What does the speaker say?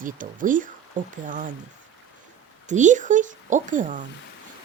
Світових океанів. Тихий океан.